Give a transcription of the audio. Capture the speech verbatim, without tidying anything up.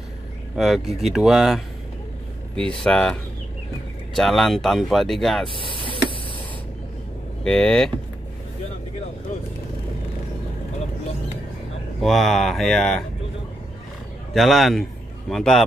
Eh, gigi dua bisa jalan tanpa digas. Oke. Wah ya, jalan, mantap.